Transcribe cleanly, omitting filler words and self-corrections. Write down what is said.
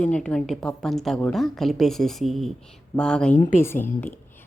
తిన్నటువంటి పప్పు అంతా కూడా కలిపేసేసి బాగా ఇనిపేసేయండి.